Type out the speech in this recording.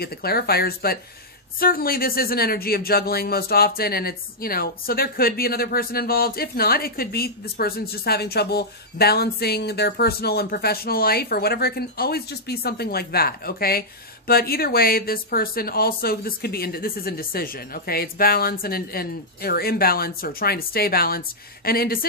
Get the clarifiers, but certainly this is an energy of juggling most often, and it's, you know, so there could be another person involved. If not, it could be this person's just having trouble balancing their personal and professional life or whatever. It can always just be something like that, okay? But either way, this person also, this could be, this is indecision, okay? It's balance and or imbalance, or trying to stay balanced and indecision.